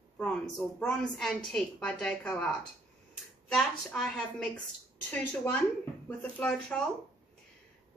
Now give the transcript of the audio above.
Bronze or Bronze Antique by DecoArt. That I have mixed 2 to 1 with the Floetrol.